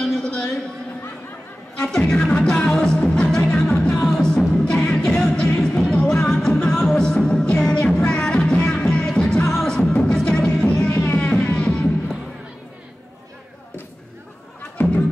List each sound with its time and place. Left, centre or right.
0.0 s a sound: centre
1.8 s music: centre
14.8 s music: left